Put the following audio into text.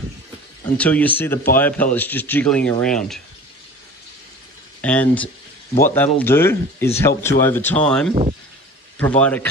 Until you see the biopellets just jiggling around. And what that'll do is help to, over time, provide a